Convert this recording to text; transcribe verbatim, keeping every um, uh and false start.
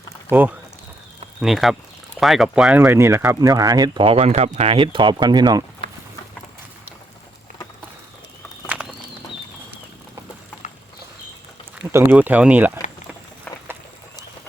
โอ้ นี่ครับควายกับควายไว้นี่แหละครับเดี๋ยวหาเห็ดผอกันครับ หาเห็ดถอบกันพี่น้อง ต้องอยู่แถวนี้แหละ